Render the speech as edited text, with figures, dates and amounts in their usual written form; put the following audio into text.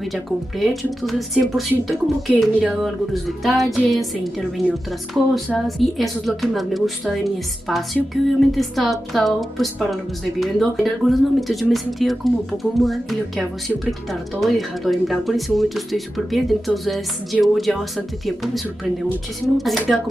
Ya compré hecho, entonces 100% como que he mirado algunos detalles, he intervenido otras cosas y eso es lo que más me gusta de mi espacio, que obviamente está adaptado pues para lo que estoy viviendo. En algunos momentos yo me he sentido como un poco mal y lo que hago es siempre quitar todo y dejar todo en blanco. En ese momento estoy súper bien, entonces llevo ya bastante tiempo, me sorprende muchísimo. Así que te voy a